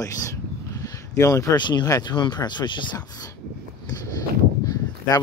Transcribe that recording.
The only person you had to impress was yourself. That